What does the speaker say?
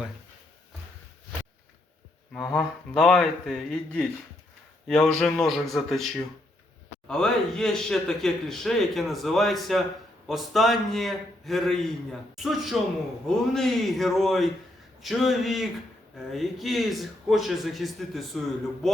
Ага, давайте, ідіть. Я вже ножик заточив. Але є ще таке кліше, яке називається "Остання героїня". Суть в чому? Головний герой, чоловік, який хоче захистити свою любов.